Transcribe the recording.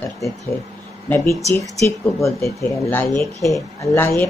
करते थे। नबी चीख चीख को बोलते थे, अल्लाह एक है, अल्लाह ये।